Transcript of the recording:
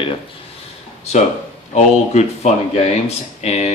So all good fun and games.